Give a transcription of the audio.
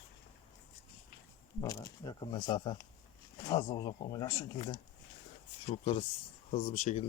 Böyle yakın mesafe. Fazla uzak olmayacak şekilde çubukları hızlı bir şekilde.